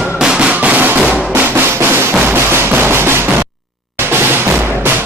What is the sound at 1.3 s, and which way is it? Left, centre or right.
Drum, right.